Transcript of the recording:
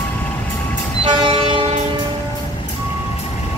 (no speech)